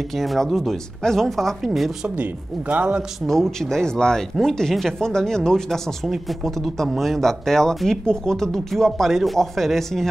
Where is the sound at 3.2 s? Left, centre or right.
Centre.